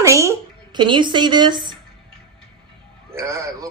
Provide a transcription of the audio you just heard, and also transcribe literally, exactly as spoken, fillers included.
Can you see this? Yeah, a little.